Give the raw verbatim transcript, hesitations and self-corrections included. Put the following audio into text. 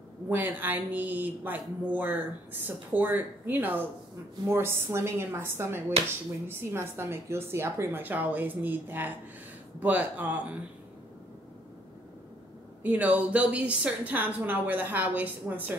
When I need like more support, you know, more slimming in my stomach, which when you see my stomach, you'll see I pretty much always need that. But, um, you know, there'll be certain times when I wear the high waisted one, certain